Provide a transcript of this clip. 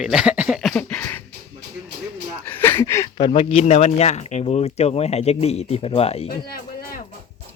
ນີ້ແຫຼະ. มากินนี่มันยาก เพิ่นมากินนะมันยาก ไอ้บ่จ่งไว้ให้จักดีติเพิ่นว่าอีก เบิดแล้ว เบิดแล้วบ่